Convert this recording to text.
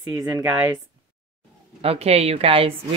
Season, guys. Okay, you guys, we